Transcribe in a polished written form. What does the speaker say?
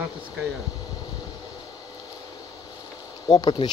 Опытный.